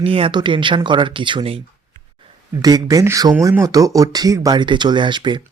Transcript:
নিয়ে এত টেনশন করার কিছু নেই। দেখবেন সময় মতো ও ঠিক বাড়িতে চলে আসবে।